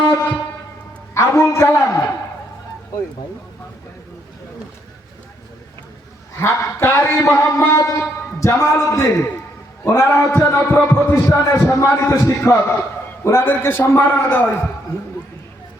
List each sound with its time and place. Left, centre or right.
1.1 s a man's voice: left
6.3 s a man's voice: left
11.1 s a man's voice: left